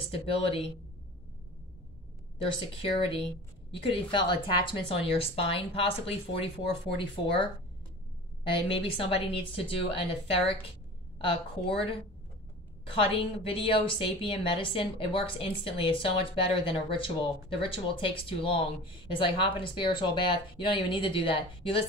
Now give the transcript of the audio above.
Stability, their security. You could have felt attachments on your spine, possibly 44, 44. And maybe somebody needs to do an etheric cord cutting video, Sapien medicine. It works instantly. It's so much better than a ritual. The ritual takes too long. It's like hopping a spiritual bath. You don't even need to do that. You listen.